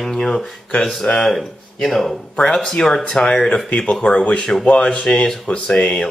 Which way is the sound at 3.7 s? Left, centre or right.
Left.